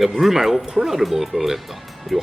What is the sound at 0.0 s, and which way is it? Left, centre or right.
Speech, centre.